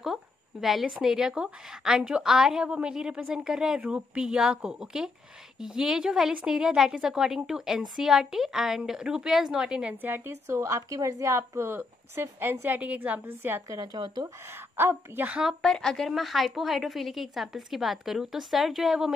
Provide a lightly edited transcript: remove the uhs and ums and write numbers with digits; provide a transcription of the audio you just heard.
को, वेलिसनेरिया को, एंड जो आर है वो मेनली रिप्रेजेंट कर रहा है रूपिया को। ओके, ये जो Vallisneria that is according to NCERT and Ruppia is not in NCERT, so आपकी मर्जी, आप सिर्फ एनसीईआरटी के एग्जाम्पल्स याद करना चाहो तो। अब यहाँ पर अगर मैं हाइपोहाइड्रोफिली के एग्जाम्पल्स की बात करूँ तो सर जो है वो।